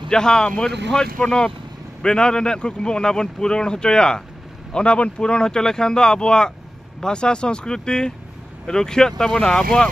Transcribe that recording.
ᱡᱟᱦᱟᱸ ᱢᱚᱭᱩᱨᱵᱷᱚᱸᱡᱽ ᱯᱚᱱᱚᱛ ᱵᱮᱱᱟᱣ ᱨᱮᱱᱟᱜ ᱠᱩᱠᱢᱩ, ᱚᱱᱟ ᱵᱚᱱ ᱯᱩᱨᱚᱱ ᱦᱚᱪᱚᱭᱟ᱾ ᱚᱱᱟ ᱵᱚᱱ ᱯᱩᱨᱚᱱ ᱦᱚᱪᱚ ᱞᱮᱠᱷᱟᱱ ᱫᱚ ᱟᱵᱚᱣᱟᱜ ᱵᱷᱟᱥᱟ ᱥᱚᱝᱥᱠᱨᱤᱛᱤ ᱨᱩᱠᱷᱤᱭᱟᱹᱜ ᱛᱟᱵᱚᱱᱟ, ᱟᱵᱚᱣᱟᱜ।